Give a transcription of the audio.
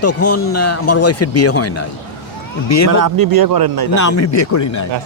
তখন আমার ওয়াইফের বিয়ে হয় নাই। বিয়ে মানে আপনি বিয়ে করেন নাই? না, আমি বিয়ে করি নাই।